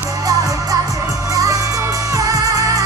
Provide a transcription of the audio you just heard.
Когда укажет нам душа.